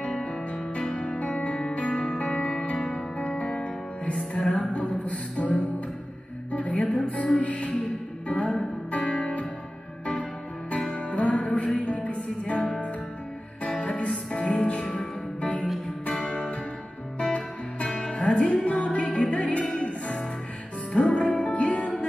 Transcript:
Ресторан полупустой, две танцующие пары, два дружинника сидят, обеспечивают меню. Одинокий гитарист с добрым.